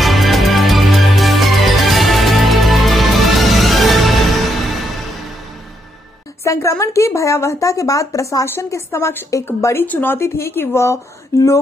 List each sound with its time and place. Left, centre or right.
0.0 s music: centre
6.4 s a woman's voice: left